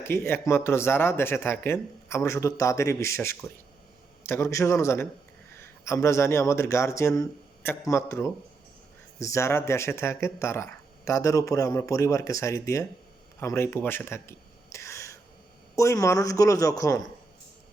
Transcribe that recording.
একমাত্র যারা দেশে থাকেন আমরা শুধু তাদেরই বিশ্বাস করি। তারপর কিসের জন্য জানেন? আমরা জানি আমাদের গার্জিয়ান একমাত্র যারা দেশে থাকে তারা, তাদের উপরে আমরা পরিবারকে ছাড়িয়ে দিয়ে আমরা এই প্রবাসে থাকি। ওই মানুষগুলো যখন